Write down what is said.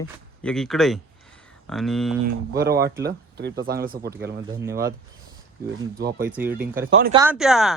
एक इकडे आहे. आणि बरं वाटलं, ट्रिपला चांगलं सपोर्ट केला, म्हणजे धन्यवाद. झोपायचं, एडिटिंग करायचं. पाहुणे का त्या.